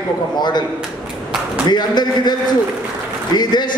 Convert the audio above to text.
ఒక మోడల్. మీ అందరికీ తెలుసు, ఈ దేశ.